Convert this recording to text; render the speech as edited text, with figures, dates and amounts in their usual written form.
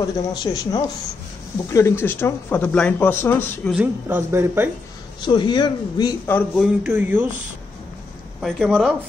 For the demonstration of book reading system for the blind persons using Raspberry Pi. So here we are going to use Picamera